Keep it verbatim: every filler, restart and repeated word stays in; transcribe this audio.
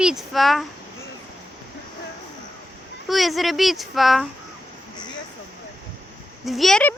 Rybitwa. Tu jest rybitwa. Dwie ryby.